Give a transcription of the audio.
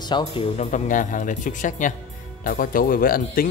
6.500.000, hàng đẹp xuất sắc nha. Đã có chủ về với anh Tín.